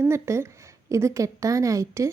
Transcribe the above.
എന്നിട്ട് ഇത് കെട്ടാനായിട്ട്.